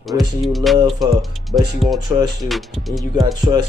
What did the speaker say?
Wishing you love her, but she won't trust you, and you got trust.